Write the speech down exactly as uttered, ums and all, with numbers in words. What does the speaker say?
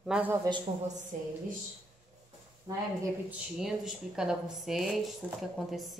Mais uma vez com vocês, né? Me repetindo, explicando a vocês tudo que aconteceu.